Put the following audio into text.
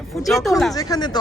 ফুটিয়ে তোলা। যেখানে।